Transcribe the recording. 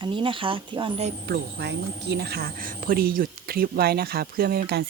อันนี้นะคะที่อ้อนได้ปลูกไว้เมื่อกี้นะคะ พอดีหยุดคลิปไว้นะคะ เพื่อไม่เป็นการ